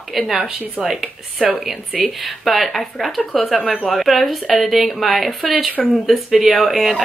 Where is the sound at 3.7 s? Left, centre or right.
Centre.